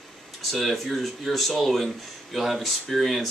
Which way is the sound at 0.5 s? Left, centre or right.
Centre.